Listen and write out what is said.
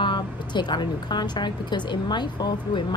Take on a new contract, because it might fall through. It might.